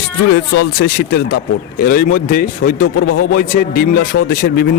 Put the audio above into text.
জুড়ে চলছে শীতের দাপট। এরই মধ্যে শৈত্যপ্রবাহ বইছে ডিমলা সহ দেশের বিভিন্ন।